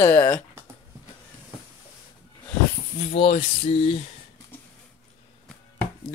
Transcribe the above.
Voici.